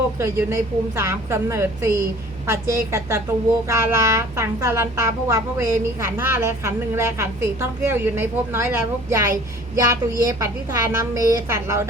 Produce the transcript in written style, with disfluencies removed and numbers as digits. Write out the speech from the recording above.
เกิดอยู่ในภูมิสาม กำเนิดสี่ Pañcekacatuvokārā saṃsarantā bhavābhave. มีขันธ์ห้าและขันธ์หนึ่งและขันธ์สี่ ท่องเที่ยวอยู่ในภพน้อยและภพใหญ่ Ñātu ye pattidānamme. สัตว์เหล่าใ